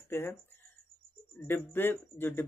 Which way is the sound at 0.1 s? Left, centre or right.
Left.